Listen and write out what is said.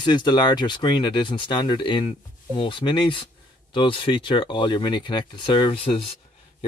This is the larger screen that isn't standard in most Minis. It does feature all your Mini connected services, your